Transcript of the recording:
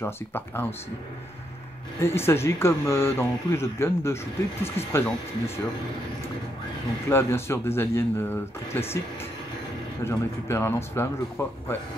Jurassic Park 1 aussi. Et il s'agit, comme dans tous les jeux de gun, de shooter tout ce qui se présente, bien sûr. Donc là, bien sûr, des aliens très classiques. Là, j'en récupère un lance-flamme, je crois. Ouais.